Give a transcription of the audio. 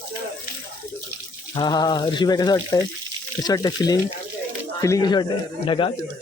हा हा ऋषीभाई, कसं वाटतंय? कसं वाटतंय फिलिंग? फिलिंग कशी वाटतंय ढगात?